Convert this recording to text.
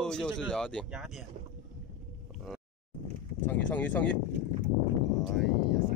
又是雅典。雅典。上鱼，上鱼，上鱼！哎呀。